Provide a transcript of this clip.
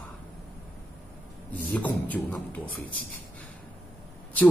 一共就那么多飞机，就。